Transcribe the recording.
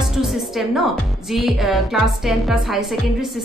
2 system ন, যি class 10 plus higher secondary.